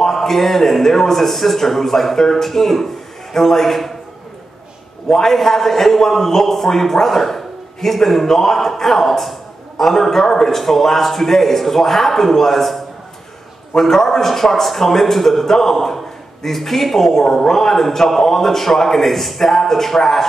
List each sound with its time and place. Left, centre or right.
0.0 s a man's voice: centre
5.0 s a man's voice: left
5.3 s a man's voice: centre
13.7 s a man's voice: centre